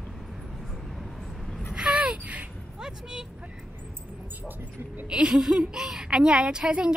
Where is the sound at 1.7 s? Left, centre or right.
Centre.